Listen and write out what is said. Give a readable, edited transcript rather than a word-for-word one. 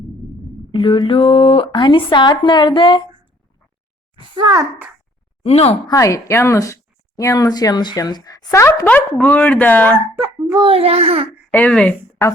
Lulu, hani saat nerede? Saat. No, hayır, yanlış. Yanlış, yanlış, yanlış. Saat bak burada. Burada. Evet.